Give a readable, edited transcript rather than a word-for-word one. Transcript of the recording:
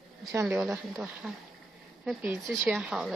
像流了很多汗，那比之前好了。